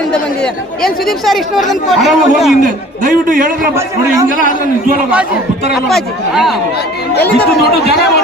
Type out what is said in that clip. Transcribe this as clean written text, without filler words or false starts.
ಬಂದಿದೆ. ಏನ್ Sudeep sir, Vishnuvardhan photo? ಆರಾಮಾಗಿ ಹೋಗಿ ಹಿಂದೆ. ದಯವಿಟ್ಟು ಹೇಳಿದ್ರೆ ನೋಡಿ, ಹಿಂಗೆಲ್ಲ ಆದ್ರೆ ನಿಜವಾಗ್ಲೂ ಅವ್ರು ಬರ್ತಾರೆ ಇಲ್ಲ. ಅಪ್ಪಾಜಿ. ಇಷ್ಟು ದೊಡ್ಡ ಜಾಗ.